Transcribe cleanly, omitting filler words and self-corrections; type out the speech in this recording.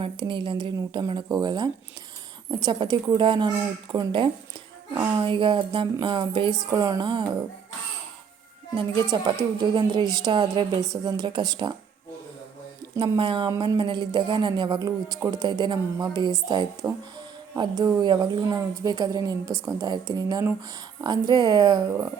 ಮಾಡ್ತೀನಿ, ಇಲ್ಲಾಂದರೆ ಊಟ ಮಾಡೋಕ್ಕೋಗಲ್ಲ. ಚಪಾತಿ ಕೂಡ ನಾನು ಉತ್ಕೊಂಡೆ. ಈಗ ಅದನ್ನ ಬೇಯಿಸ್ಕೊಳ್ಳೋಣ. ನನಗೆ ಚಪಾತಿ ಉದ್ದೋದಂದರೆ ಇಷ್ಟ, ಆದರೆ ಬೇಯಿಸೋದಂದರೆ ಕಷ್ಟ. ನಮ್ಮ ಅಮ್ಮನ ಮನೇಲಿದ್ದಾಗ ನಾನು ಯಾವಾಗಲೂ ಉಜ್ಕೊಡ್ತಾಯಿದ್ದೆ, ನಮ್ಮಮ್ಮ ಬೇಯಿಸ್ತಾಯಿತ್ತು. ಅದು ಯಾವಾಗಲೂ ನಾನು ಉಜ್ಜಬೇಕಾದ್ರೆ ನೆನಪಿಸ್ಕೊತಾ ಇರ್ತೀನಿ ನಾನು. ಅಂದರೆ.